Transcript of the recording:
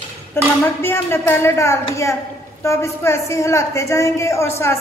तो नमक भी हमने पहले डाल दिया, तो अब इसको ऐसे ही हिलाते जाएंगे और साथ।